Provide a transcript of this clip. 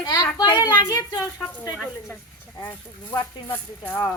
একবারে লাগিয়ে চল সবটাই ডলে। হ্যাঁ, দুবার তিনবার দিতে।